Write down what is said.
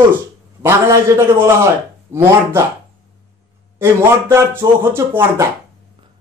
বাংলায় যেটাকে বলা হয় মর্দা, এই মর্দার চোখ হচ্ছে পর্দা।